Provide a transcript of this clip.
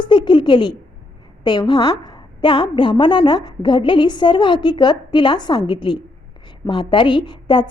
देखील केली. तेव्हा त्या ब्राह्मणानं घडलेली सर्व हकीकत तिला सांगितली. म्हातारी त्याचा.